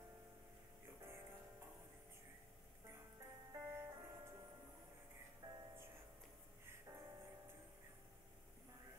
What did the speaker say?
여기가 어딘지 가끔 나도 모르게 자꾸 눈을 뜨면 말을.